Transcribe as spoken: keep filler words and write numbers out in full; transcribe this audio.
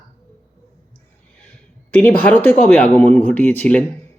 তিনি ভারতে কবে আগমন ঘটিয়েছিলেন?